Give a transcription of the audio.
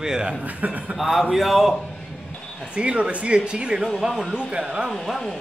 Ah, cuidado. Así lo recibe Chile, loco. Vamos, Lucas, vamos, vamos.